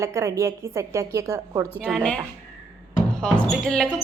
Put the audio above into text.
ഒക്കെ റെഡിയാക്കി സെറ്റാക്കിയൊക്കെ കൊടുത്തിട്ടുണ്ട് കേട്ടോ. ഹോസ്പിറ്റലിലൊക്കെ.